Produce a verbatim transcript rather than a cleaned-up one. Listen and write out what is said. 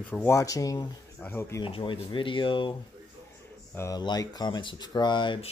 For watching. I hope you enjoyed the video. Uh, like, comment, subscribe.